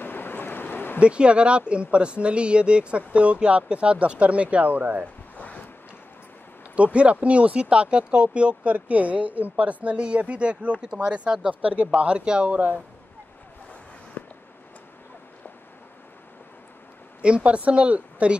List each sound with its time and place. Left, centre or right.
0.0 s a sound: left
1.0 s speech: right
5.4 s boat: left
6.7 s speech: right
14.2 s a sound: left
17.2 s speech: right